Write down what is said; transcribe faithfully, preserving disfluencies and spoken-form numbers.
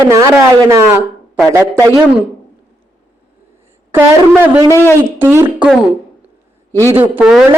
நாராயணா படத்தையும் கர்ம வினையை தீர்க்கும் இது போல.